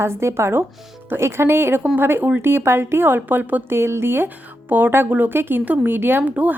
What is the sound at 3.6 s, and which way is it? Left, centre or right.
A woman's voice, right.